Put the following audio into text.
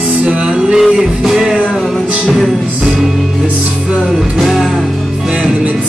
So I leave here with just this photograph and the.